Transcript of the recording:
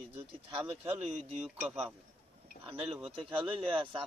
যদি থামে খেলে ওই দুই পাবো, আর নাহলে হতে খেলইলে।